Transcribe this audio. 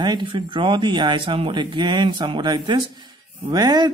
Right? If you draw the eye somewhat again, somewhat like this, where